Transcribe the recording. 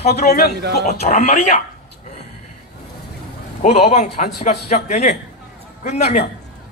쳐들어오면 그 어쩌란 말이냐? 곧 어방 잔치가 시작되니 끝나면.